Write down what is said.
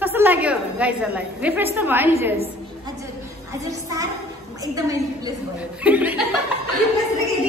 कस्तो लाग्यो गाइजहरूलाई? रिफ्रेस त भयो नि जेस? हजुर हजुर सर, एकदमै रिफ्रेस भयो। रिफ्रेस।